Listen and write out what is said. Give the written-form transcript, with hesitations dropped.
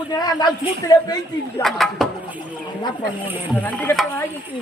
அந்த ஆள் சூத்துல பேசிட்டு என்ன பண்ணுவோம்? நன்றி கட்டனாகி.